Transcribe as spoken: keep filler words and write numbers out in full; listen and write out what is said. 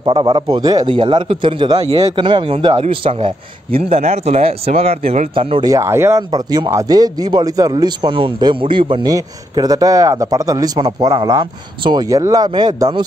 படம் வரப்போகுது. அது எல்லாருக்கும் தெரிஞ்சதான், ஏற்கனவே அவங்க வந்து அறிவிச்சிட்டாங்க. இந்த நேரத்தில் சிவகார்த்திகேயன் தன்னுடைய அயலான் படத்தையும் அதே தீபாவளி தான் ரிலீஸ் பண்ணணுன்ட்டு முடிவு பண்ணி கிட்டத்தட்ட அந்த படத்தை ரிலீஸ் பண்ண போகிறாங்களாம். ஸோ எல்லாமே தனுஷ்.